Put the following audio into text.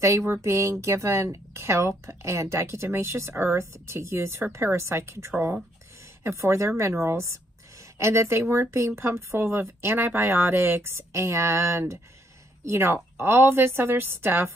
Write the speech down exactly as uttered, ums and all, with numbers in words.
They were being given kelp and diatomaceous earth to use for parasite control and for their minerals, and that they weren't being pumped full of antibiotics and, you know, all this other stuff.